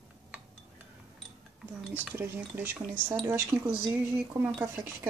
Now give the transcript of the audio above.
Dá uma misturadinha com leite condensado. Eu acho que, inclusive, como é um café que fica